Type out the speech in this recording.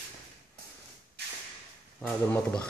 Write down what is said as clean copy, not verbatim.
هذا المطبخ.